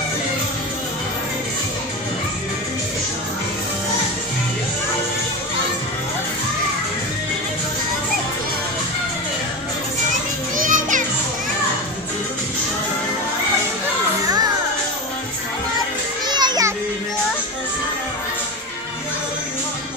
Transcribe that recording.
Niye yattı?